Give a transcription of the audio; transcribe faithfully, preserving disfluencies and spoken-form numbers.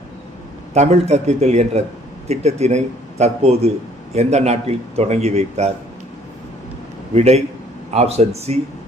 தமிழ் கற்பித்தல் என்ற திட்டத்தினை தற்போது எந்த நாட்டில் தொடங்கி வைத்தார்? விடை ஆப்ஷன் சி.